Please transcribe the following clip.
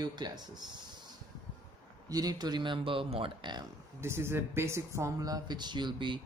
Classes. You need to remember ModM. This is a basic formula which you'll be